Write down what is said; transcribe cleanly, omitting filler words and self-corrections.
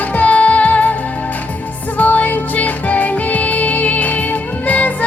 Своїх вчителів не.